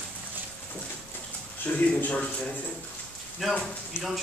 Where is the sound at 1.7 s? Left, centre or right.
Left.